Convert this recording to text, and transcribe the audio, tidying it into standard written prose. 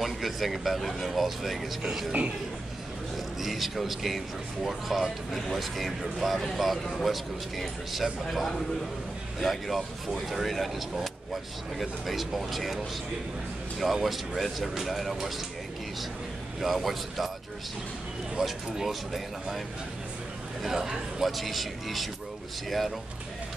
One good thing about living in Las Vegas, because the East Coast games are at 4 o'clock, the Midwest games are at 5 o'clock, and the West Coast games are at 7 o'clock. And I get off at 4:30, and I just go home and watch. I got the baseball channels. You know, I watch the Reds every night. I watch the Yankees. You know, I watch the Dodgers. I watch Pujols with Anaheim. You know, watch Ichiro with Seattle.